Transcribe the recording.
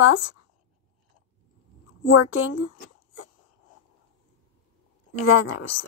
Us working. Then there was